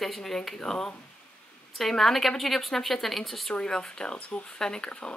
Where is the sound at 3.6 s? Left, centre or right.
Centre.